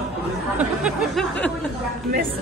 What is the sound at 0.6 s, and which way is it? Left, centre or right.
Speech, centre.